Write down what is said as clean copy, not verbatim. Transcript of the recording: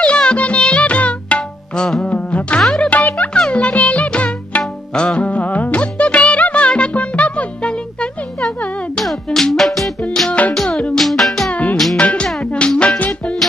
లాగనేలరా, ఆరు బయట అల్లరేలరా, ముద్దు బేరమాడకుండా ముద్దలింక మింగవా. గోపెమ్మ చేతుల్లో గోరు ముద్ద, రాధమ్మ చేతుల్లో.